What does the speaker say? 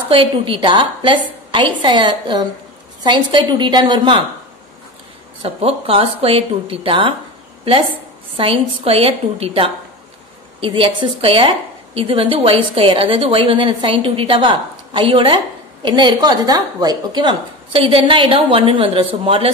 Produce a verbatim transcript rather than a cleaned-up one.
Square two theta plus i sine square two டீட்டான்னு வருமா? Suppose cos square two theta plus sine square two theta, இது X square, இது வந்து Y square. அதாவது Y வந்து எனக்கு sign two டீட்டாவா? ஐயோட என்ன இருக்கோ அதுதான் ஒய், ஓகேவா? சோ இது என்ன ஆயிடும்? ஒன்னு வந்துடும். So modulus.